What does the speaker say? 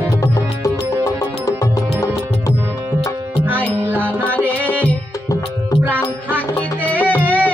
আইলা না রে প্রাণ থাকিতে।